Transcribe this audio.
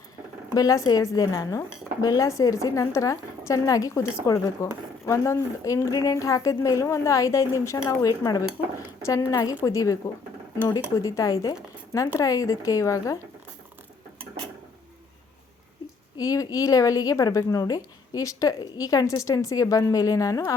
ಬೆಲ್ಲ ಸೇರಿಸಿದೆ ನಾನು. ಬೆಲ್ಲ ಸೇರಿಸಿ ನಂತರ ಚೆನ್ನಾಗಿ ಕುದಿಸ್ಕೊಳ್ಬೇಕು. ಒಂದೊಂದು ಇಂಗ್ರೀಡಿಯೆಂಟ್ ಹಾಕಿದ ಮೇಲೂ ಒಂದು 5-5 ನಿಮಿಷ ನಾವು ವೇಟ್ ಮಾಡಬೇಕು. ಚೆನ್ನಾಗಿ ಕುದಿಬೇಕು. ನೋಡಿ, ಕುದೀತಾ ಇದೆ. ನಂತರ ಇದಕ್ಕೆ ಇವಾಗ ಈ ಲೆವೆಲಿಗೆ ಬರಬೇಕು ನೋಡಿ. ಇಷ್ಟು ಈ ಕನ್ಸಿಸ್ಟೆನ್ಸಿಗೆ ಬಂದ ಮೇಲೆ ನಾನು.